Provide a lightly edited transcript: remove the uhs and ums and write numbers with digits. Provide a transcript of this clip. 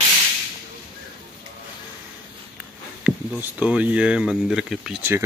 दोस्तों ये मंदिर के पीछे का।